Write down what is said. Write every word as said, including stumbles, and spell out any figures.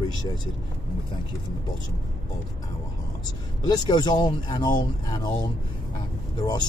Appreciated, and we thank you from the bottom of our hearts. The list goes on and on and on. And there are